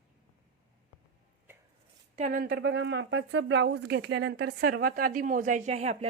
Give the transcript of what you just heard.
त्यानंतर बघा, मापाचं ब्लाऊज घेतल्यानंतर सर्वात आधी मोजायचे आहे आपल्याला.